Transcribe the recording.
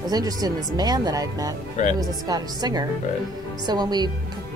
Was interested in this man that I'd met, who was a Scottish singer. Right. So when we